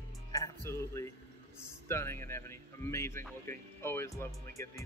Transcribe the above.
Absolutely stunning anemone, amazing looking. Always love when we get these.